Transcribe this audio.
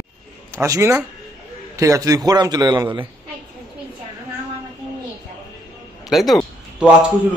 আসবি না? ঠিক আছে, তুই ঘোর, আমি চলে গেলাম তাহলে। তাই তো। তো আজকে।